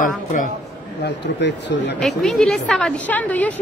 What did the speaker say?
L'altro pezzo della casa. E quindi le stava dicendo, io ci